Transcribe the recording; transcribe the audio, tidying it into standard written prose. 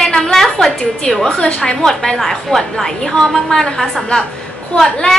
น้ำแร่ขวดจิ๋วๆก็คือใช้หมดไปหลายขวดหลายยี่ห้อมากๆนะคะสำหรับขวดแรก